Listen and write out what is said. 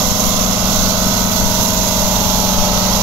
(no speech)